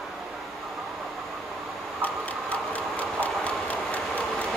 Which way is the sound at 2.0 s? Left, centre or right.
Left.